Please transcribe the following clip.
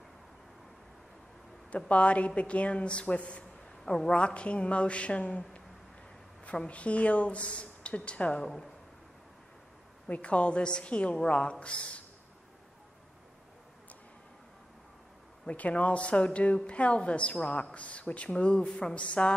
The body begins with a rocking motion from heels to toe. We call this heel rocks. We can also do pelvis rocks, which move from side.